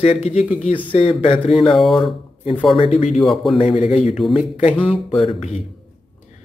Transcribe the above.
Share कीजिए, क्योंकि इससे बेहतरीन और इन्फॉर्मेटिव वीडियो आपको नहीं मिलेगा यूट्यूब में कहीं पर भी।